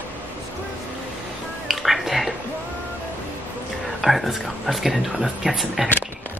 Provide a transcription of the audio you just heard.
I'm dead. All right, let's go. Let's get into it. Let's get some energy.